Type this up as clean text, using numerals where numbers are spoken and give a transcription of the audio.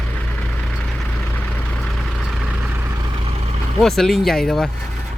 โอ้สลิงใหญ่แต่ว่า